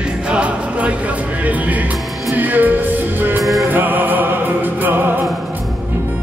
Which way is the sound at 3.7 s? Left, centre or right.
Right.